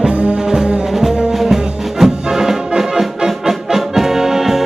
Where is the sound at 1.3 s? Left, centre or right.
Centre.